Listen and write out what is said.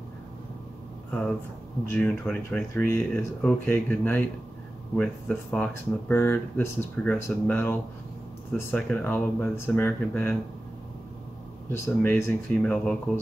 Of June 2023 is OK Goodnight with The Fox and the Bird. This is progressive metal. It's the second album by this American band. Just amazing female vocals.